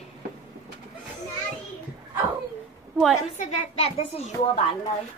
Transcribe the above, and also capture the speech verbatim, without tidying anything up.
Maddie. Oh. What? Grandma said that, that this is your bag, Maddie.